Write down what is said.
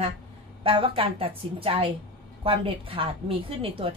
แปลว่าการตัดสินใจความเด็ดขาดมีขึ้นในตัว